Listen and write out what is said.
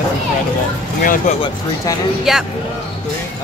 That's incredible. And we only put, what, 310 in? Yep. 3?